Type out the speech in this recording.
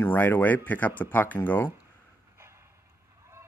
Right away, pick up the puck and go.